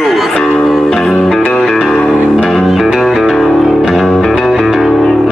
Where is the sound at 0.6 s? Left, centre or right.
Centre.